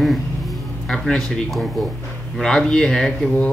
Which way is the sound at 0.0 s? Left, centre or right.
Centre.